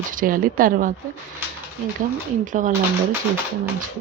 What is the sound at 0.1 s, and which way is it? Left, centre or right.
Speech, right.